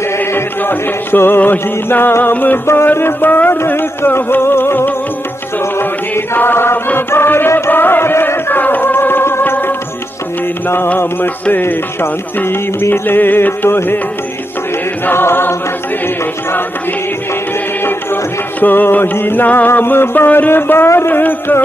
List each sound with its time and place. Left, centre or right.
0.2 s music: left
2.6 s music: left
5.8 s chant: left
6.9 s music: left
11.6 s music: left
15.0 s music: left
17.8 s music: left